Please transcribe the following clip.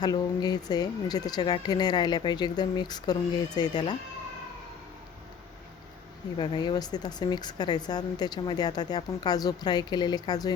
हलवून घ्यायचं आहे, म्हणजे त्याच्या गाठी नाही राहिल्या पाहिजे, एकदम मिक्स करून घ्यायचं आहे त्याला. हे बघा, व्यवस्थित असं मिक्स करायचं आणि त्याच्यामध्ये आता ते आपण काजू फ्राय केलेले काजू.